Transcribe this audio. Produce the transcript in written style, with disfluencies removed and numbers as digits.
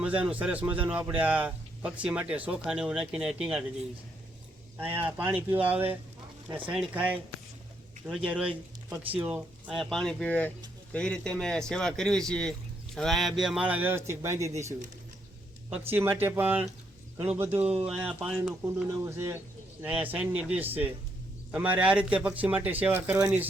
મજાનું સરસ મજાનું આપણે આ પક્ષી માટે ચોખાને એવું નાખીને ટીંગાડી દઈએ છીએ. અહીંયા પાણી પીવા આવે ને સૈણ ખાય, રોજે રોજ પક્ષીઓ અહીંયા પાણી પીવે. તો એ રીતે અમે સેવા કરવી છીએ. હવે અહીંયા બે માળા વ્યવસ્થિત બાંધી દઈશું. પક્ષી માટે પણ ઘણું બધું અહીંયા પાણીનું કુંડું ને એવું છે ને અહીંયા સૈણની ડીશ છે. અમારે આ રીતે પક્ષી માટે સેવા કરવાની છે.